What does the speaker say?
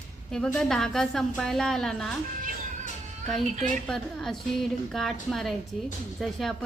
हे बघा, धागा संपायला आला ना का इथे पर अशी गाठ मारायची, जशी आपण.